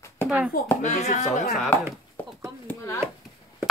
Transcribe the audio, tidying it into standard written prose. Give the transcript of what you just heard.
มันมี 12 13 อยู่ ขบก็มี